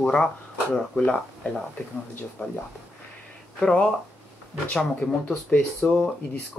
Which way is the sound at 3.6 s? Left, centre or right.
Centre.